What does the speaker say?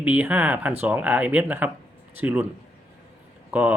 5002 RMS นะครับ ชื่อรุ่น ก็